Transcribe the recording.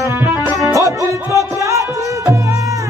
ओ दिल तो क्या चीज है।